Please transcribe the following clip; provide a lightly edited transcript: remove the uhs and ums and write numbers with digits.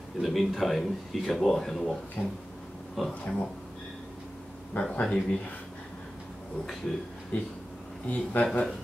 In the meantime, he can walk or cannot walk? Can. Huh? Can walk. But quite heavy. Okay. But.